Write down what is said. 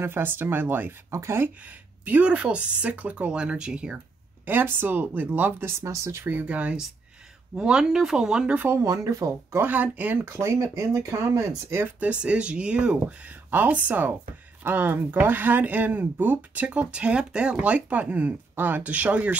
Manifest in my life, okay? Beautiful cyclical energy here. Absolutely love this message for you guys. Wonderful, wonderful, wonderful. Go ahead and claim it in the comments if this is you. Also, go ahead and boop, tickle, tap that like button to show your